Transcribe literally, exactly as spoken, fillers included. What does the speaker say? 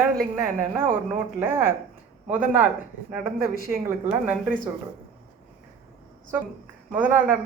ஜேர்னலிங்னா என்னென்னா, ஒரு நோட்டில் முத நாள் நடந்த விஷயங்களுக்கெல்லாம் நன்றி சொல்கிறது. ஸோ முத நாள் நடந்த.